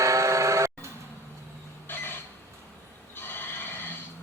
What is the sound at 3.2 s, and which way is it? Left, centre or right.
Neigh, left.